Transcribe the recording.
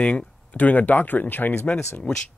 Doing a doctorate in Chinese medicine, which